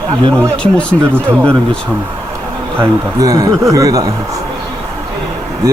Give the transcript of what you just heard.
얘는 옵티머스인데도 된다는 게 참 다행이다. 네, 그게 다.